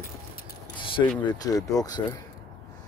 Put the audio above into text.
It's the same with dogs, eh?